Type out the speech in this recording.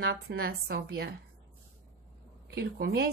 Natnę sobie w kilku miejscach.